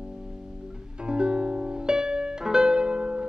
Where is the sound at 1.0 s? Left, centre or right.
Right.